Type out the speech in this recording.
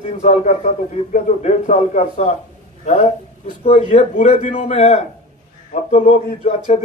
3 साल का अरसा तो बीत गया, जो 1.5 साल का अरसा है, इसको ये बुरे दिनों में है। अब तो लोग ये जो अच्छे।